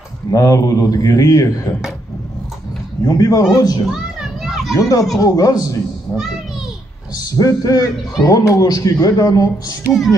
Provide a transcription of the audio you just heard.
Narod od grijeha. I on biva rođen. I onda prolazi, znate, sve te hronološki gledano stupnje.